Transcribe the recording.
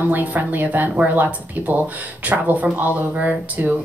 Family-friendly event where lots of people travel from all over to